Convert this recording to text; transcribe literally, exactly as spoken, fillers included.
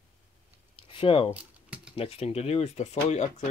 So, next thing to do is to fully upgrade.